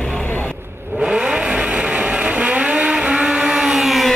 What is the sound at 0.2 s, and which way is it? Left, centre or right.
Vehicle, left.